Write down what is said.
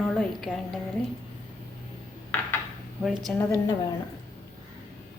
ഒഴിക്കാനുണ്ടെങ്കിൽ വെളിച്ചെണ്ണ തന്നെ വേണം.